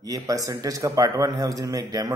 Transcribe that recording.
ये परसेंटेज का पार्ट 1 है, उस दिन मैं एक डेमो।